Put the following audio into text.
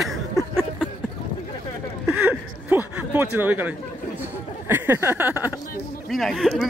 ポーチの上から。見ない。